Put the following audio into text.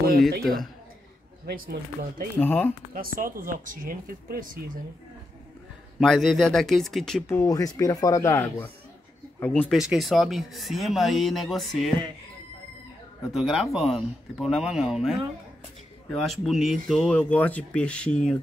Bonita. Aí, ó. Tá vendo esse monte de planta aí? Aham. Ela solta os oxigênios que eles precisam, né? Mas ele é daqueles que, tipo, respira fora da água. Alguns peixes que eles sobem em cima e negociam. É. Eu tô gravando, não tem problema não, né? Não. Eu acho bonito, eu gosto de peixinho.